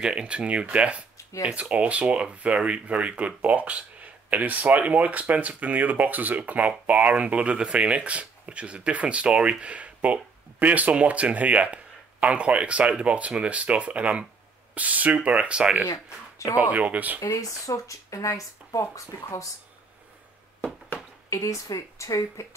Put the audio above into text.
Get into New Death. Yes. It's also a very, very good box. It is slightly more expensive than the other boxes that have come out, barring Blood of the Phoenix, which is a different story. But based on what's in here, I'm quite excited about some of this stuff, and I'm super excited about the Ogres. It is such a nice box because it is for two.